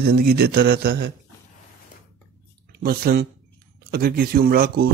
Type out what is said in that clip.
ज़िंदगी देता रहता है। मसलन अगर किसी उमरा को।